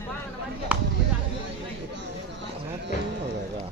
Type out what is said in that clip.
Apa ini, olahraga?